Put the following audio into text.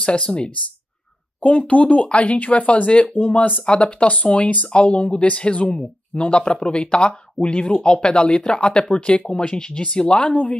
Sucesso neles. Contudo, a gente vai fazer umas adaptações ao longo desse resumo. Não dá para aproveitar o livro ao pé da letra, até porque, como a gente disse lá no